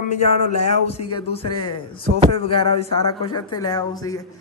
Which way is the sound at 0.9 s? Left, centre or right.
Centre.